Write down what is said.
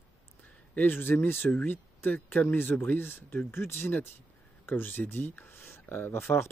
Et je vous ai mis ce 8 Calme the Breeze de Guzzinati. Comme je vous ai dit, va falloir